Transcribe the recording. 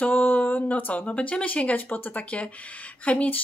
To no co, no będziemy sięgać po te takie chemiczne.